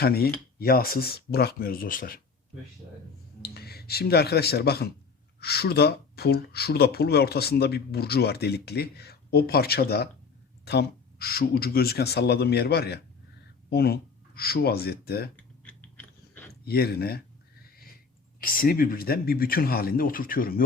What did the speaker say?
Mekaniği yağsız bırakmıyoruz dostlar. Şimdi arkadaşlar bakın, şurada pul, şurada pul ve ortasında bir burcu var delikli. O parçada tam şu ucu gözüken salladığım yer var ya, onu şu vaziyette yerine ikisini birbirinden bir bütün halinde oturtuyorum.